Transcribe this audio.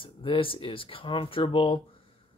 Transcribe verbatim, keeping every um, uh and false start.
This is comfortable.